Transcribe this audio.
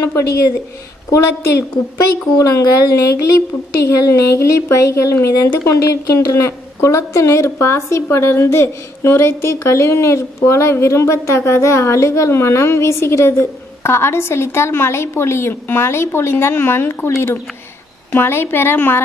காணப்படுகிறது. குளத்தில் குப்பை கூளங்கள், நெகிழி புட்டிகள், நெகிழி பைகள் மிதந்து கொண்டிருக்கின்றன. குளத்து நீர் பாசி படர்ந்து நுரைத்து கழிவுநீர் போல விரும்பத்தகாத அழுகல் மணம் வீசுகிறது. காடு செழித்தால் மழை பொழியும். மழை பொழிந்தால் மண் குளிரும். மழை பெற.